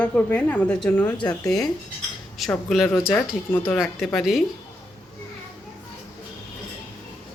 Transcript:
করবেন আমাদের জন্য, যাতে সবগুলো রোজা ঠিকমতো রাখতে পারি।